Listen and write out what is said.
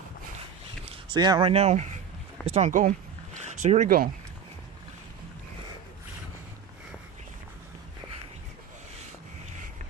So yeah, right now it's time to go. So here we go.